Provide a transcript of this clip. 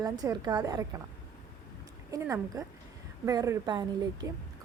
വെള്ളം ചേർക്കാതെ അരയ്ക്കണം. ഇനി നമുക്ക് വേറൊരു പാനിലേക്ക്